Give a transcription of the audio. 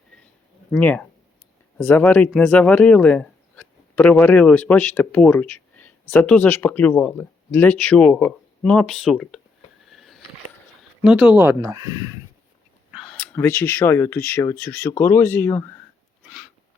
Ні. Заварить не заварили, приварили, ось бачите, поруч. Зато зашпаклювали. Для чого? Ну, абсурд. Ну то ладно. Вичищаю тут ще оцю всю корозію.